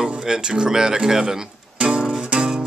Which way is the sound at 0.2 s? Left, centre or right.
Centre.